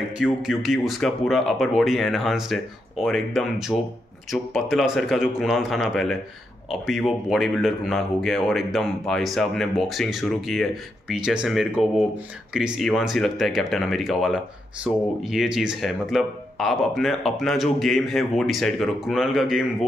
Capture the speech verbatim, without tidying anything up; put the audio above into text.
क्यों? क्योंकि उसका पूरा upper body enhanced है और एकदम जो जो पतला सर का जो कृणाल था ना पहले, अभी वो बॉडी बिल्डर कृणाल हो गया है। और एकदम भाई साहब ने बॉक्सिंग शुरू की है, पीछे से मेरे को वो क्रिस इवांस ही लगता है कैप्टन अमेरिका वाला। सो ये चीज़ है, मतलब आप अपने अपना जो गेम है वो डिसाइड करो। कृणाल का गेम वो।